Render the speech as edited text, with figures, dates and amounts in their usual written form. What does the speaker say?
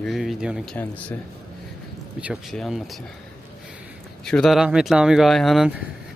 Gibi videonun kendisi birçok şeyi anlatıyor. Şurada rahmetli Amigo Ayhan'ın.